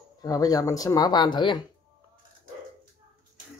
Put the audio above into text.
Rồi bây giờ mình sẽ mở van thử nha.